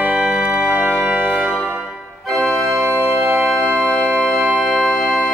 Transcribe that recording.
(no speech)